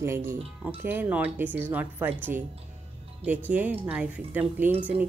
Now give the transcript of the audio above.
निकलेगी। Okay, not this is not fudgy. देखिए knife एकदम क्लीन से।